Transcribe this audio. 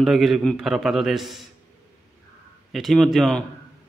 ଖଣ୍ଡଗିରି ଗୁମ୍ଫାର ପାଦଦେଶ। ଏଠି ମଧ୍ୟ।